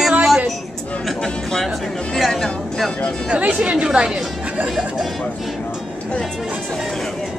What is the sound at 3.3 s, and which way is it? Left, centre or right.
Speech, right.